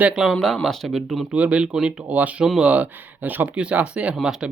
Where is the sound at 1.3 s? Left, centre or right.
Right.